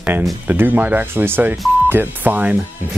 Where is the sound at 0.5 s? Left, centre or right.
Right.